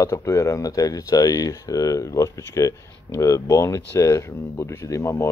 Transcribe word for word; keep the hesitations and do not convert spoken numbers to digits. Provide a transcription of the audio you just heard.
Tu je ravnateljica i e, Gospićke bolnice, budući da imamo